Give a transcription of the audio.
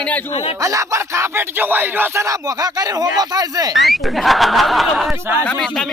અલા પણ કાપેટ જેવો હીરો છે ને, મોઘા કરીને હોમો થાય છે. તમે.